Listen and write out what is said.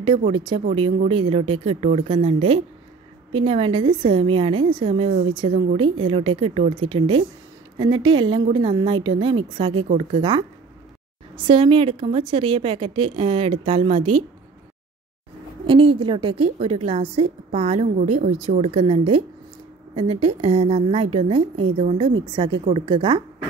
പൊടിച്ച പൊടിയും കൂടി ഇതിലോട്ടേക്ക് ഇട്ട് കൊടുക്കുന്നുണ്ട്. പിന്നെ വേണ്ടത് സേമിയാണ്. സേമിയ വേവിച്ചതും കൂടി ഇതിലോട്ടേക്ക് ഇട്ട് കൊടുത്തിട്ടുണ്ട്. എന്നിട്ട് എല്ലാം കൂടി നന്നായിട്ടൊന്ന് മിക്സാക്കി കൊടുക്കുക. സേമിയ എടുക്കുമ്പോൾ ചെറിയ പാക്കറ്റ് എടുത്താൽ മതി. ഇനി ഇതിലോട്ടേക്ക് ഒരു ഗ്ലാസ് പാലും കൂടി ഒഴിച്ചു കൊടുക്കുന്നുണ്ട്. എന്നിട്ട് നന്നായിട്ടൊന്ന് ഇതുകൊണ്ട് മിക്സാക്കി കൊടുക്കുക.